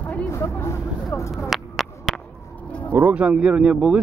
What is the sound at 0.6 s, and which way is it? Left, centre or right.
Vehicle, left.